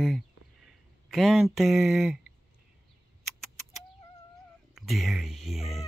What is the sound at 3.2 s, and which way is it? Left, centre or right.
Rodents, centre.